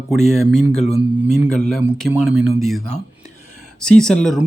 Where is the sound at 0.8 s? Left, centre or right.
Left.